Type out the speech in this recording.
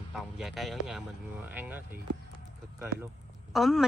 Trồng vài cây ở nhà mình ăn á thì cực kỳ luôn. Ủa.